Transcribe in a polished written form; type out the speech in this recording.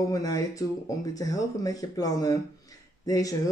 Naar je toe om je te helpen met je plannen. Deze